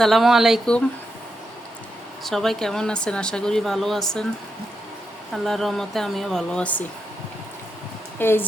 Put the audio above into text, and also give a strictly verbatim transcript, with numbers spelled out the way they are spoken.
আসসালামু আলাইকুম, সবাই কেমন আছেন? আশা করি ভালো আছেন। আল্লাহর রহমতে আমিও ভালো আছি। এই।